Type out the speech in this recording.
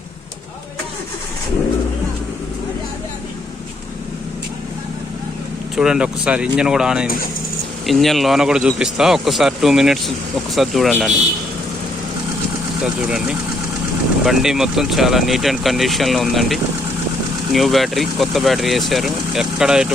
చూడండి ఒక్కసారి, ఇంజన్ కూడా ఆన్ అయింది. ఇంజన్ లోన కూడా చూపిస్తా, ఒక్కసారి 2 మినిట్స్ ఒక్కసారి చూడండి అండి. ఒకసారి చూడండి, బండి మొత్తం చాలా నీట్ అండ్ కండిషన్లో ఉందండి. న్యూ బ్యాటరీ, కొత్త బ్యాటరీ వేసారు. ఎక్కడ.